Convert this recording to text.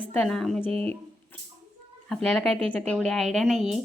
असतं ना, म्हणजे आपल्याला काय त्याच्यात एवढी आयडिया नाही आहे.